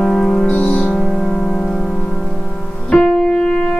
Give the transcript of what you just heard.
E.